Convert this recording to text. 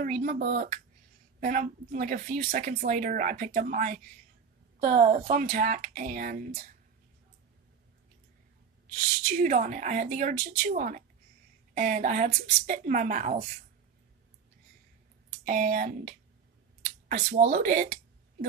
Read my book. Then, like a few seconds later, I picked up the thumbtack and chewed on it. I had the urge to chew on it. And I had some spit in my mouth. And I swallowed it.